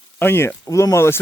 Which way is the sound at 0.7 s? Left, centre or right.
Left.